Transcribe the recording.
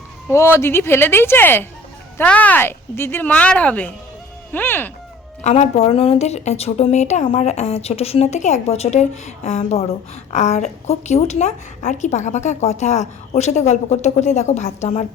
ও দিদি ফেলে দিয়েছে, তাই দিদির মার হবে। হুম। আমার বড় ননদের ছোটো মেয়েটা আমার ছোটো সোনা থেকে 1 বছরের বড়, আর খুব কিউট না, আর কি পাকা পাকা কথা। ওর সাথে গল্প করতে করতে দেখো ভাতটা আমার।